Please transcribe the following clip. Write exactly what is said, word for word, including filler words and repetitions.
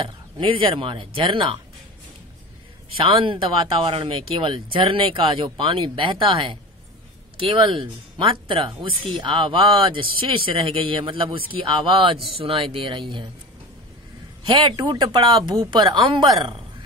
निर्झर माने झरना। शांत वातावरण में केवल झरने का जो पानी बहता है, केवल मात्र उसकी आवाज शेष रह गई है, मतलब उसकी आवाज सुनाई दे रही है। है टूट पड़ा भू पर अंबर।